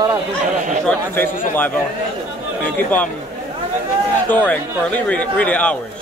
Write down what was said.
You start to taste the saliva, and you keep on stirring for really, really, really hours.